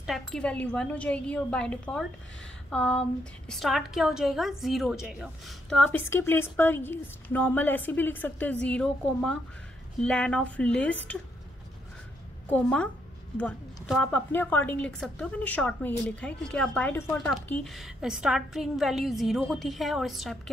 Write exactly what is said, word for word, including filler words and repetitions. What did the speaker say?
Step की value one हो जाएगी और by default start क्या हो जाएगा, ज़ीरो हो जाएगा। तो आप इसके प्लेस पर नॉर्मल ऐसे भी लिख सकते हो, zero comma len of list comma one. तो आप अपने अकॉर्डिंग लिख सकते हो, मैंने शॉर्ट में ये लिखा है क्योंकि आप बाय डिफ़ॉल्ट आपकी starting value zero होती है और स्टेप के।